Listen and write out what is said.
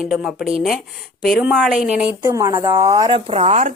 வேண்டும் அப்படின்னு பெருமாளை நினைத்து மனதார.